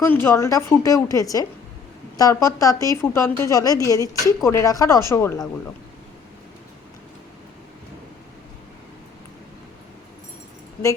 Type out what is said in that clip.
এখন জলটা ফুটে উঠেছে, তারপর তাতেই ফুটন্ত জলে দিয়ে দিচ্ছি করে রাখা রসগোল্লাগুলো।